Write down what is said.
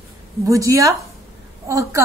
भुजिया और।